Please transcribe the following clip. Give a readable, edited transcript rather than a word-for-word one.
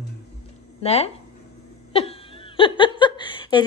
Né? Ele